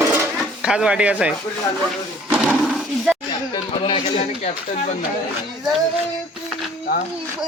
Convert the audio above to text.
खास वाटी कसं आहे? कॅप्टन पण नाही.